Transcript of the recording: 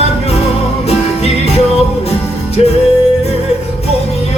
이 겨울의 끝에 봄이.